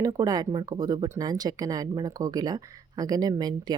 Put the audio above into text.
ಕೂಡ ಆ್ಯಡ್ ಮಾಡ್ಕೋಬೋದು, ಬಟ್ ನಾನು ಚಕ್ಕೆನ ಆ್ಯಡ್ ಮಾಡೋಕ್ಕೆ ಹೋಗಿಲ್ಲ. ಹಾಗೆಯೇ ಮೆಂತ್ಯ.